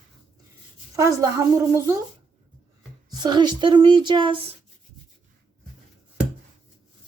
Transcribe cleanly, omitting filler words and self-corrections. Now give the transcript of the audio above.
Fazla hamurumuzu sıkıştırmayacağız.